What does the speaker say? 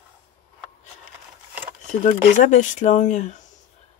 C'est donc des abaisse-langues.